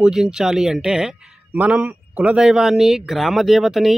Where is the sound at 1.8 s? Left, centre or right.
Right.